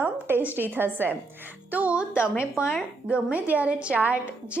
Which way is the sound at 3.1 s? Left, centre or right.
Right.